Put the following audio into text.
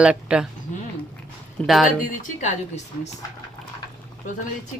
কালারটা দারুণ। দিয়ে দিচ্ছি কাজু কিশমিশ। প্রথমে দিচ্ছি।